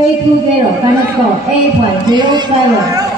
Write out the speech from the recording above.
8-0, final score 8.07.